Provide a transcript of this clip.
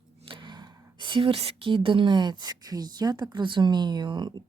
Сіверський Донецьк, я так розумію,